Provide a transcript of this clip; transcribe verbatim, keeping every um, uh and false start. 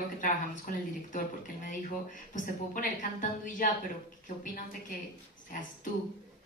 Que trabajamos con el director, porque él me dijo: "Pues te puedo poner cantando y ya, pero ¿qué opinas de que seas tú?"